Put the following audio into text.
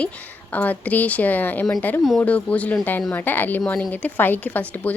3 ఏమంటారు 3 పూజలు ఉంటాయన్నమాట. ఎర్లీ మార్నింగ్ అయితే 5కి ఫస్ట్ పూజ.